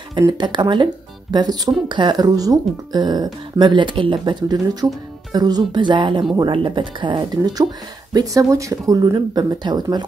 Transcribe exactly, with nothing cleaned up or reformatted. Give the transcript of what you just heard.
እንጠቀማለን። በፍጹም ከሩዙ መብለጥ የለበትም ድንቹ። ሩዙ በዛ ያለ መሆን አለበት ከድንቹ። ቤተሰቦች፣ ሁሉንም በምታዩት መልኩ።